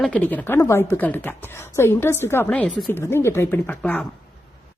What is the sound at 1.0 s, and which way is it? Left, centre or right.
Speech, left.